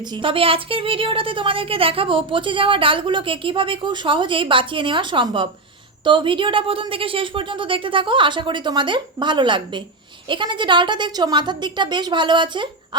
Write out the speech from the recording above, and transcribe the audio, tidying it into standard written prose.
তবে আজকের ভিডিওটাতে তোমাদেরকে দেখাবো পচে যাওয়া ডালগুলোকে কিভাবে খুব সহজেই বাঁচিয়ে নেওয়া সম্ভব। তো ভিডিওটা প্রথম থেকে শেষ পর্যন্ত দেখতে থাকো, আশা করি তোমাদের ভালো লাগবে। এখানে যে ডালটা দেখছো মাথার দিকটা বেশ ভালো আছে।